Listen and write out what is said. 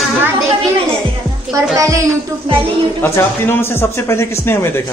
हाँ देखे, पर पहले यूट्यूब। अच्छा, आप तीनों में से सबसे पहले किसने हमें देखा?